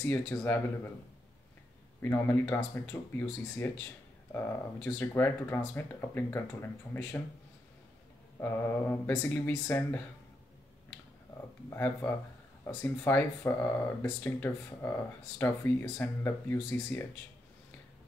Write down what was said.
Is available. We normally transmit through PUCCH, which is required to transmit uplink control information. Basically, we send have seen five distinctive stuff we send the PUCCH.